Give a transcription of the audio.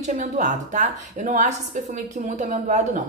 amendoado, tá? Eu não acho esse perfume aqui muito amendoado, não.